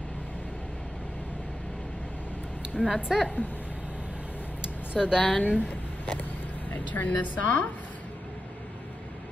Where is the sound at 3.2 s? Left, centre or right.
Left.